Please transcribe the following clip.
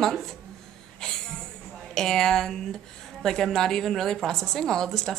Month, and like I'm not even really processing all of the stuff.